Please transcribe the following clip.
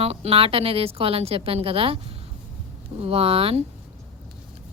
Not అనేది వేసుకోవాలని చెప్పాను కదా. 1.